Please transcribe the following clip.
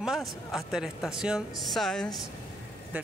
Más hasta la estación Sáenz del